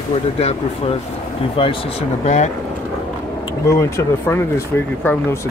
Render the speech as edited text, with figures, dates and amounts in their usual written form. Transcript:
For the adapter for devices in the back. Moving to the front of this vehicle, you probably notice the